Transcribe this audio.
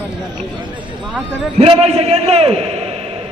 20 సెకండ్లు.